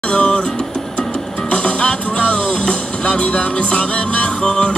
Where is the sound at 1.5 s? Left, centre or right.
Left.